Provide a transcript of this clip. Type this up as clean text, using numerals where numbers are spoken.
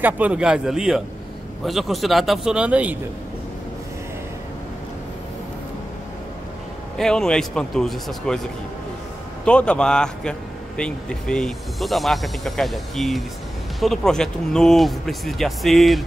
Escapando gás ali, ó. Mas o ar-condicionado tá funcionando ainda. É ou não é espantoso essas coisas aqui? Toda marca tem defeito, toda marca tem calcanhar de Aquiles, todo projeto novo precisa de acerto.